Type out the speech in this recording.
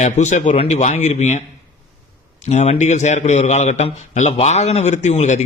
புதுசாக இப்போ ஒரு வண்டி வாங்கியிருப்பீங்க. வண்டிகள் சேரக்கூடிய ஒரு காலகட்டம். நல்ல வாகன விருத்தி உங்களுக்கு அதிகம்.